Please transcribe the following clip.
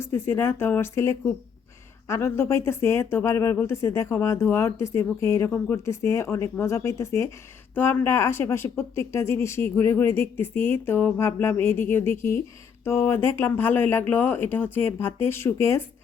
বুঝতেছি না। তো আমার ছেলে খুব আনন্দ পাইতেছে, তো বারবার বলতেছে দেখো মা ধোয়া উঠতেছে মুখে, এরকম করতেছে, অনেক মজা পাইতেছে। তো আমরা আশেপাশে প্রত্যেকটা জিনিসই ঘুরে ঘুরে দেখতেছি। তো ভাবলাম এদিকেও দেখি, তো দেখলাম ভালোই লাগলো। এটা হচ্ছে ভাতের সুকেস।